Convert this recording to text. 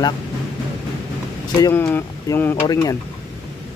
Lock. So yung o-ring yan.